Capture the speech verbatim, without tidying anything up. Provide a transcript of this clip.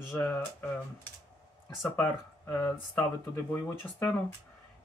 Вже е, сапер е, ставить туди бойову частину.